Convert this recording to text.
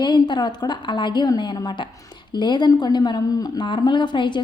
అయిన తర్వాత కూడా అలాగే ఉన్నాయన్నమాట. లేదనుకోండి మనం నార్మల్గా ఫ్రై.